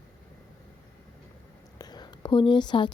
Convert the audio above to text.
Phone.